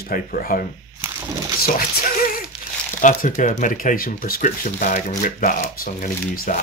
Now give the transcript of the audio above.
Paper at home. So I took a medication prescription bag and ripped that up, so I'm going to use that.